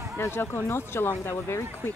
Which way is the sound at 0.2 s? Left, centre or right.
Left.